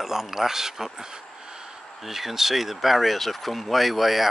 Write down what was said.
At long last, but as you can see, the barriers have come way, way